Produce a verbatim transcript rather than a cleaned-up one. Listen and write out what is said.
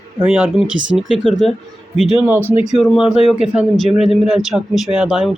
Ön yargımı kesinlikle kırdı. Videonun altındaki yorumlarda yok efendim Cemre Demirel çakmış veya Diamond.